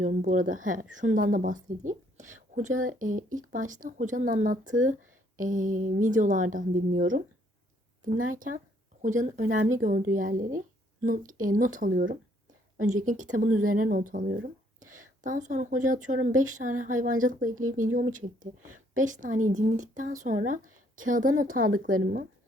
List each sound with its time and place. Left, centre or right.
0.0 s speech: right
8.4 s speech: right